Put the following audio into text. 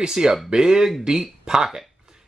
You see a big, deep pocket.